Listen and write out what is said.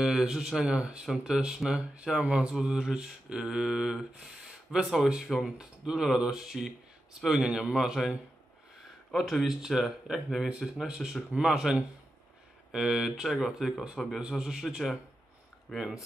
Życzenia świąteczne. Chciałem wam złożyć wesołych świąt, dużo radości, spełnienia marzeń. Oczywiście jak najwięcej najszczerszych marzeń, czego tylko sobie zażyczycie. Więc.